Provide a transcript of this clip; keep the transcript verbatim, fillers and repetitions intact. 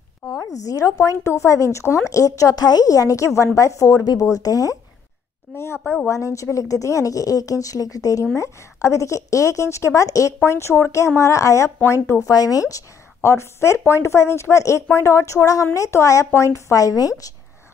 और zero point two five inch को हम एक चौथाई यानी कि one by four भी बोलते हैं। मैं यहाँ पर वन इंच भी लिख देती हूँ, यानी कि एक इंच लिख दे रही हूँ मैं। अभी देखिए एक इंच के बाद एक पॉइंट छोड़ के हमारा आया point two five inch और फिर point two five inch के बाद एक पॉइंट और छोड़ा हमने तो आया point five inch.